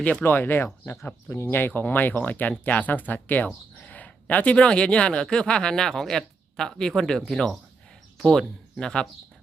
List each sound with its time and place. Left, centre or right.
0.0 s speech: left
0.3 s speech: left; by 9.0 s centre